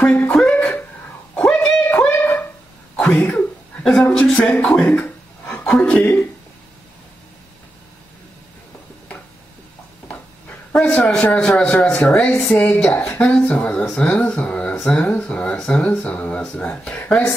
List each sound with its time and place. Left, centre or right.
0.0 s a sound: centre
3.0 s cough: left
4.2 s speech: centre
10.7 s speech: centre